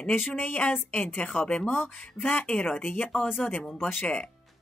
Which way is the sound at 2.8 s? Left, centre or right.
Left.